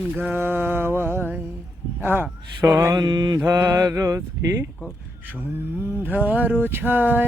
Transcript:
গাওয়ায়। সন্ধ্যার কি? সন্ধ্যার ছায়া।